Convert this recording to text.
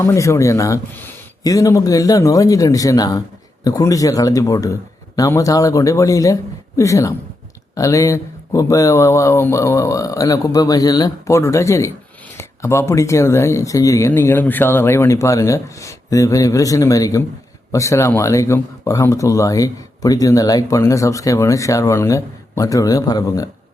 என்ன செய்யணும்னா, இது நமக்கு எல்லாம் நுழைஞ்சிட்டு இருந்துச்சுன்னா இந்த குண்டிச்சை கலத்தி போட்டு நாம் தாளை கொண்டு வழியில் வீசலாம். அதில் குப்பை குப்பை மசிலில் போட்டுவிட்டா சரி. அப்போ அப்படி செய்கிறத செஞ்சிருக்கேன். நீங்களும் இன்ஷா அல்லாஹ் ட்ரை பண்ணி பாருங்கள். இது பெரிய பிரச்சனை இருக்கும். அஸ்ஸலாமு அலைக்கும் வரஹ்மத்துல்லாஹி. பிடித்திருந்தால் லைக் பண்ணுங்கள், சப்ஸ்கிரைப் பண்ணுங்கள், ஷேர் பண்ணுங்கள், மற்றவர்களை பரப்புங்க.